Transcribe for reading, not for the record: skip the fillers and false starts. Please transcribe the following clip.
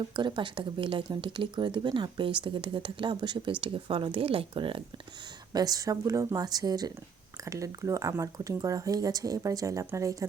করে পাশে থাকা বেল আইকনটি ক্লিক করে দিবেন। আর পেজ থেকে দেখে থাকলে অবশ্যই পেজটিকে ফলো দিয়ে লাইক করে রাখবেন। ব্যাস, সবগুলো মাছের কাটলেটগুলো আমার কোটিং করা হয়ে গেছে। এবারে চাইলে আপনারা এখান